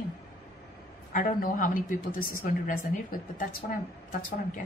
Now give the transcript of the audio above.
I don't know how many people this is going to resonate with, but that's what I'm getting.